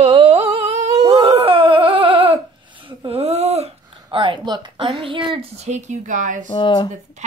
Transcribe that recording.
Alright, look, I'm here to take you guys to the